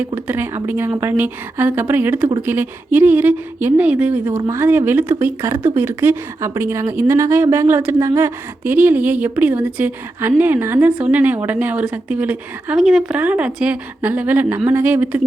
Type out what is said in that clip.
கொடுத்துட்றேன் அப்படிங்கிறாங்க பழனி. அதுக்கப்புறம் எடுத்து கொடுக்கல, இரு இரு, என்ன இது, இது ஒரு மாதிரியாக வெளுத்து போய் கருத்து போயிருக்கு அப்படிங்கிறாங்க. இந்த நகையை பேங்கில் வச்சுருந்தாங்க, தெரியலையே எப்படி இது வந்துச்சு. அண்ணே நான் தான் சொன்னேனே. உடனே அவர் சக்திவேலு, அவங்க இதை ஃப்ராடாச்சே, நல்ல வேளை நம்ம நகையை விற்று.